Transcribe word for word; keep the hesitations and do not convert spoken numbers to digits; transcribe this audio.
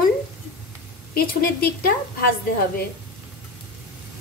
পেছনের দিকটা ভাজতে হবে।